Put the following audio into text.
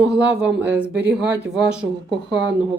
Могла вам зберігати вашого коханого.